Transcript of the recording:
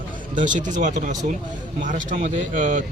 दहशतीचं वातावरण असून महाराष्ट्रामध्ये.